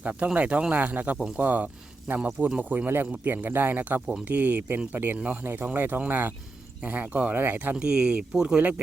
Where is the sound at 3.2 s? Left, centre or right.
Right.